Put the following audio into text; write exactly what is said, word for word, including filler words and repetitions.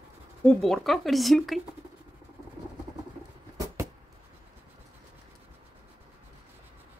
Уборка резинкой.